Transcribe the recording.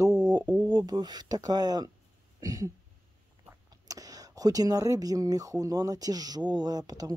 Обувь такая, хоть и на рыбьем меху, но она тяжелая, потому